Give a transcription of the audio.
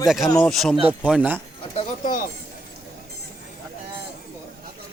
দেখানো সম্ভব হয় না।